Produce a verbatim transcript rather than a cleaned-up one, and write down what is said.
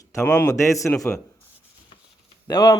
Tamam mı? D sınıfı. Devam.